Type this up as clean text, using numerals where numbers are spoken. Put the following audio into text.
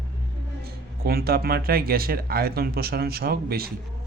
কোন তাপমাত্রায় গ্যাসের আয়তন প্রসারণ সহগ বেশি?